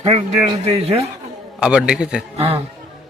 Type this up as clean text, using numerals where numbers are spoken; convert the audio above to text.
ফের ডেট দিয়েছে। আবার ডেকেছে? হ্যাঁ।